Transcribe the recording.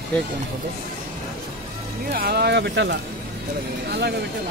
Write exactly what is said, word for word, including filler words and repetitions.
Take one photo. అలాగా పెట్టాలా, అలాగా పెట్టాలా.